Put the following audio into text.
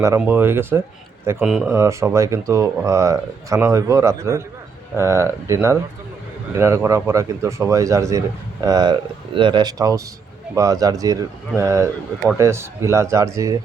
আরম্ভ হয়ে গেছে। এখন সবাই কিন্তু খানা হইব রাত্রে ডিনার। ডিনার করার পরে কিন্তু সবাই যার যার রেস্ট হাউস বা যার যার কটেজ ভিলা যার যে।